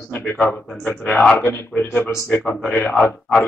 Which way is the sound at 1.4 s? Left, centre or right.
Left.